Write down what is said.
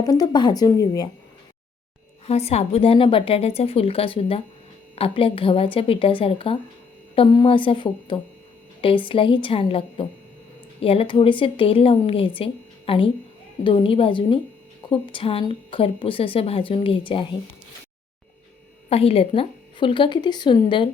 आपण तो भाजून घेऊया. हा साबुदाणा बटाट्याचा फुलकासुद्धा आपल्या गव्हाच्या पिठासारखा टम्म असा फुगतो, टेस्टलाही छान लागतो. याला थोडेसे तेल लावून घ्यायचे आणि दोन्ही बाजूनी खूप छान खरपूस असं भाजून घ्यायचे आहे. पाहिलं ना फुलका किती सुंदर.